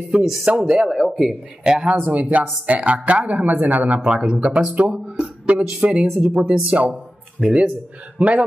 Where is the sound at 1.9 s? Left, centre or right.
Right.